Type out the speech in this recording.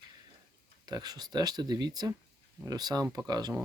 Так що стежте, дивіться, вже все вам покажемо.